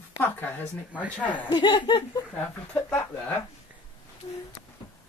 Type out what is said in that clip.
Fucker has nicked my chair. Now if we put that there.